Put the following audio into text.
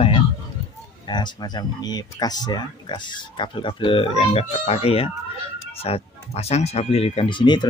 Ya. Ya, semacam ini bekas ya, bekas kabel-kabel yang nggak terpakai ya. Saya pasang, saya pelilitkan di sini.